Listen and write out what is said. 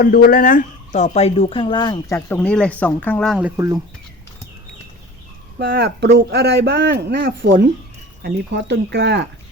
ดูแล้วนะ ต่อไปดูข้างล่างจากตรงนี้เลยส่องข้างล่างเลยคุณลุง ว่าปลูกอะไรบ้างหน้าฝน อันนี้เพาะต้นกล้า